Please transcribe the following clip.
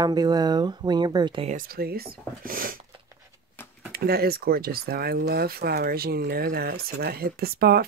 Down below when your birthday is, please. That is gorgeous, though. I love flowers. You know that. So that hit the spot.